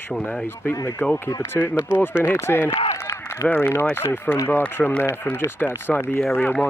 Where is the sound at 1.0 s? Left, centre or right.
Left.